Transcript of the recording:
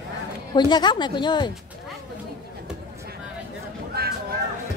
Quỳnh ra góc này Quỳnh ơi.